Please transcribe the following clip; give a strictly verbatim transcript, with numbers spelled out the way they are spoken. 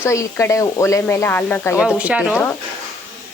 So ಈ ಕಡೆ ಒಲೆ ಮೇಲೆ ಹಾಲನ್ನ ಕಾಯೋದಕ್ಕೆ. ಹುಷಾರು.